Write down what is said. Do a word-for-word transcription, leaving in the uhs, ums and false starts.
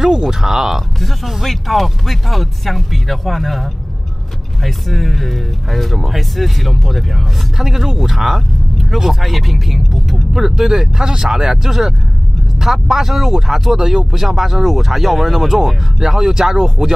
肉骨茶啊，只是说味道味道相比的话呢，还是还有什么？还是吉隆坡的比较好吃。它那个肉骨茶，肉骨茶也平平普普。不是，对对，它是啥的呀？就是它巴生肉骨茶做的又不像巴生肉骨茶药味那么重，然后又加入胡椒。